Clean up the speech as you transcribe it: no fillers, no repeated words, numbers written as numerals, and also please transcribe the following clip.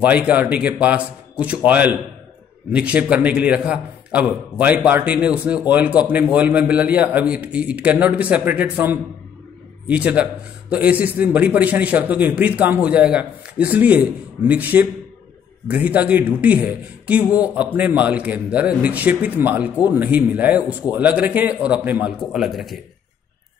Y party के पास कुछ oil निक्षेप करने के लिए रखा। अब वाई पार्टी ने उसने ऑयल को अपने ऑयल में मिला लिया, अब it can not be separated from each other. तो ऐसी स्थिति में बड़ी परेशानी, शर्तों के विपरीत काम हो जाएगा। इसलिए निक्षेप ग्रहीता की ड्यूटी है कि वो अपने माल के अंदर निक्षेपित माल को नहीं मिलाए, उसको अलग रखे और अपने माल को अलग रखे।